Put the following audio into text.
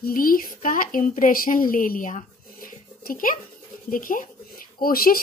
Leaf का impression ले लिया। ठीक है, देखिए कोशिश।